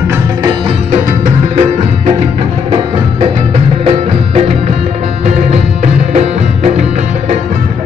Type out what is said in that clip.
(no speech)